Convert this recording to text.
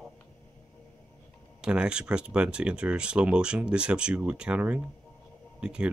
And I actually pressed the button to enter slow motion. This helps you with countering. You can hear